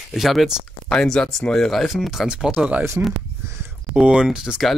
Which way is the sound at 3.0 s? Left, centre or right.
Right.